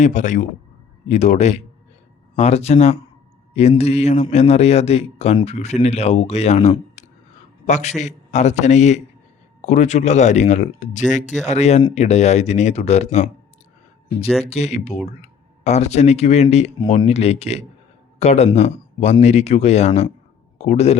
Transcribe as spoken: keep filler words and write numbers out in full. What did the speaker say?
പറയൂ. ഇതോടെ അർച്ചന എന്തു ചെയ്യണം എന്നറിയാതെ കൺഫ്യൂഷനിലാവുകയാണ്. പക്ഷേ അർച്ചനയെ കുറിച്ചുള്ള കാര്യങ്ങൾ ജെ കെ അറിയാൻ ഇടയായതിനെ തുടർന്ന് ജെ കെ ഇപ്പോൾ അർച്ചനയ്ക്ക് വേണ്ടി മുന്നിലേക്ക് കടന്ന് വന്നിരിക്കുകയാണ്. കൂടുതൽ.